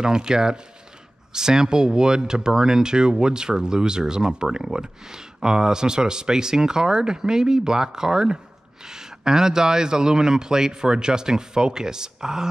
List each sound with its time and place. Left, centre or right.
0.0 s speech: right